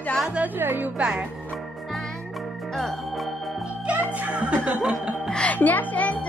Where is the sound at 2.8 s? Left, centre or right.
Centre.